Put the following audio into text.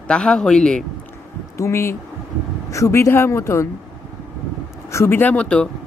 তাহা হইলে তুমি সুবিধামতো।